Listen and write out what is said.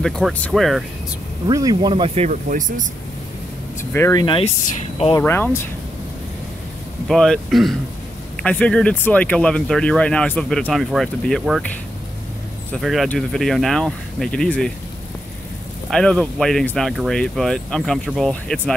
The Court Square. It's really one of my favorite places. It's very nice all around. But I figured it's like 11:30 right now. I still have a bit of time before I have to be at work. So I figured I'd do the video now, make it easy. I know the lighting's not great, but I'm comfortable. It's nice.